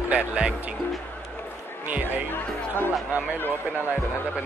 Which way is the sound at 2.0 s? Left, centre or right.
Left.